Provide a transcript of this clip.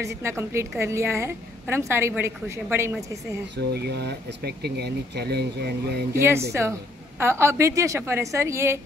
इतना कंप्लीट कर लिया है और हम सारे बड़े खुश हैं, बड़े मज़े से हैं। So you are expecting any challenge and you are enjoying the yes sir, अभेद्य सफ़र है सर ये।